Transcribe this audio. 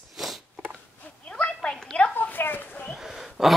Do you like my beautiful fairy wings?